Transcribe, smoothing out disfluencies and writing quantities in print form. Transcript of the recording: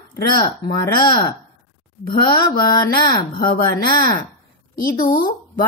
ರ ಮರ. ಭವನ ಭವನ. ಇದು.